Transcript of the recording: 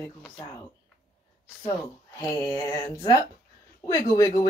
Wiggles out. So hands up, wiggle, wiggle,